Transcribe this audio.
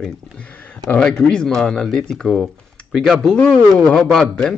All right, Griezmann, Atletico. We got blue. How about Ben?